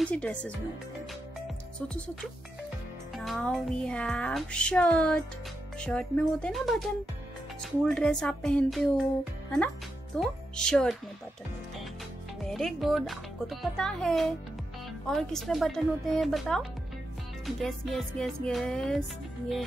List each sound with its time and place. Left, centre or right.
0.0 s speech: centre
3.3 s speech: centre
7.9 s speech: centre
10.1 s speech: centre
12.4 s speech: centre